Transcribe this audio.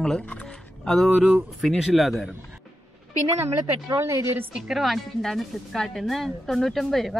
അതൊരു ഫിനിഷ് ഇല്ലാതായിരുന്നു. പിന്നെ നമ്മൾ പെട്രോളിന് എഴുതിയൊരു സ്റ്റിക്കർ വാങ്ങിച്ചിട്ടുണ്ടായിരുന്നു ഫ്ലിപ്കാർട്ടിൽ നിന്ന്, 99 രൂപ.